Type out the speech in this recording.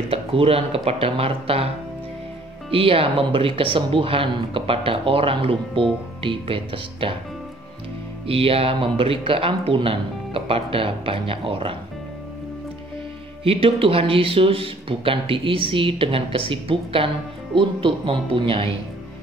Teguran kepada Marta, Ia memberi kesembuhan kepada orang lumpuh di Betesda. Ia memberi keampunan kepada banyak orang. Hidup Tuhan Yesus bukan diisi dengan kesibukan untuk mempunyai.